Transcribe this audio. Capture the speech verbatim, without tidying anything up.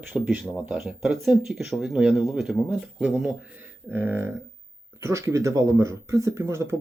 Пішло більше навантаження. Перед цим тільки що, ну, я не вловив той момент, коли воно е, трошки віддавало мережу. В принципі, можна.